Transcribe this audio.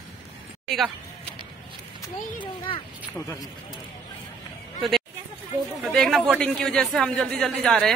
ठीक है, नहीं गिरूंगा। तो देखना बोटिंग की वजह से हम जल्दी जल्दी जा रहे हैं।